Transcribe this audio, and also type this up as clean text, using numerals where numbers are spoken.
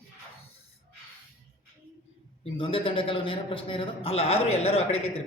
ನಿಮ್ದೊಂದೇ ತಂಡಕ್ಕಲ್ಲ ನೇರ ಪ್ರಶ್ನೆ ಇರೋದು ಅಲ್ಲ, ಆದರೂ ಎಲ್ಲರೂ ಆ ಕಡೆಗೆ.